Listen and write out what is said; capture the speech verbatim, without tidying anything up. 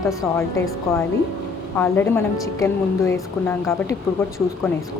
Salt వేసుకోవాలి. Already మనం chicken ముందు వేసుకున్నాం కాబట్టి ఇప్పుడు కూడా చూసుకొని వేసుకోవాలి.